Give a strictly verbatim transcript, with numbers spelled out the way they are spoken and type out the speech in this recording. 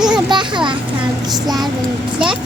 Merhaba arkadaşlar birlikte.